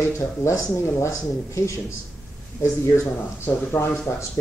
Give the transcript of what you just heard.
To lessening and lessening patience as the years went on. So the drawings got